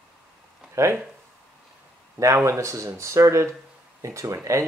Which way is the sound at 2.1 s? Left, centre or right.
Right.